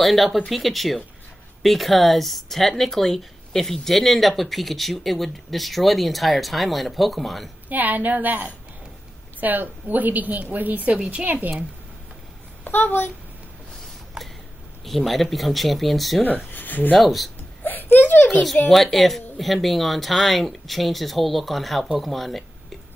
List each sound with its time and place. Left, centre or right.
0.0 s speech: centre
7.7 s a woman's voice: right
11.0 s speech: right
11.2 s a woman's voice: right
12.6 s speech: left
14.9 s speech: centre
16.5 s speech: left
17.0 s speech: centre
17.6 s speech: left
18.7 s speech: centre